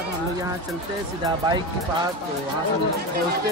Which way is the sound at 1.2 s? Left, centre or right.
Centre.